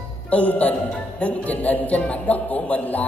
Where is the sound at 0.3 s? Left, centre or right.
Left.